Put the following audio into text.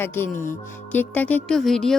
নিয়ে। কেকটাকে একটু ভিডিও।